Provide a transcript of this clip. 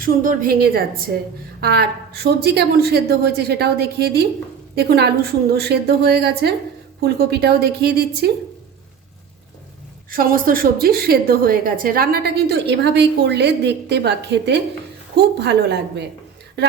সুন্দর ভেঙে যাচ্ছে। আর সবজি কেমন সেদ্ধ হয়েছে সেটাও দেখিয়ে দিই। দেখুন আলু সুন্দর সেদ্ধ হয়ে গেছে, ফুলকপিটাও দেখিয়ে দিচ্ছি। সমস্ত সবজি সেদ্ধ হয়ে গেছে। রান্নাটা কিন্তু এভাবেই করলে দেখতে বা খেতে খুব ভালো লাগবে।